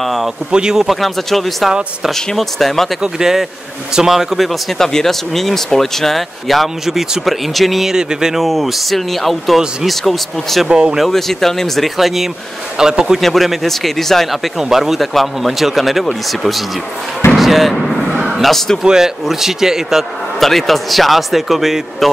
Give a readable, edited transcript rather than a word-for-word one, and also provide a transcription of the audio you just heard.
A ku podivu pak nám začalo vyvstávat strašně moc témat, jako kde, co má jakoby vlastně ta věda s uměním společné. Já můžu být super inženýr, vyvinu silný auto s nízkou spotřebou, neuvěřitelným zrychlením, ale pokud nebude mít hezký design a pěknou barvu, tak vám ho manželka nedovolí si pořídit. Takže nastupuje určitě i tady ta část jakoby toho.